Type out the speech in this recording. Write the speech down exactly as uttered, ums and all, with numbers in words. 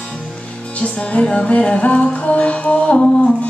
Just a little bit of alcohol.